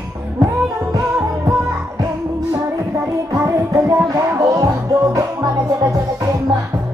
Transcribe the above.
내가 뭘 했다고 네 머리 다리 발을 돌려대고. 도둑 말아 제발 저러지 마.